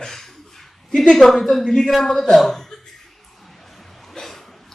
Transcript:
किती कमी? तर मिलीग्रॅम मध्ये तयार होतो.